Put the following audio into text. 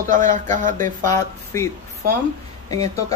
Otra de las cajas de FabFitFun. En esta